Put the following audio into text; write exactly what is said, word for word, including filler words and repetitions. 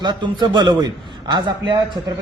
तुमचं भलं होईल. आज आपल्या छत्रपती.